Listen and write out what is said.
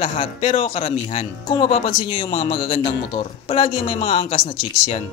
Lahat pero karamihan. Kung mapapansin nyo yung mga magagandang motor, palagi may mga angkas na chicks yan.